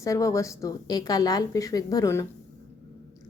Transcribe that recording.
सर्व वस्तू एका लाल पिशवीत भरून.